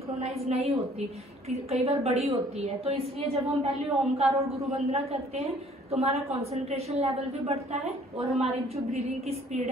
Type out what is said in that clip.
Synchronise नहीं होती, कि कई बार बड़ी होती है। तो इसलिए जब हम पहले ओमकार और गुरु वंदना करते हैं तो हमारा कंसंट्रेशन लेवल भी बढ़ता है और हमारी जो ब्रीदिंग की स्पीड।